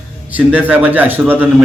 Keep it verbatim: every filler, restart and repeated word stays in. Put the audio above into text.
शिंदे साहेबांच्या आशीर्वादाने.